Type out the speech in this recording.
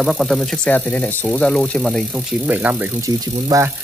Các bác quan tâm đến chiếc xe thì liên hệ số Zalo trên màn hình 0975 709 943.